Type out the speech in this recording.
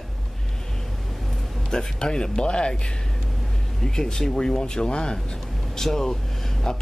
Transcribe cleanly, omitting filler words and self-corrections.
If you paint it black, you can't see where you want your lines. So I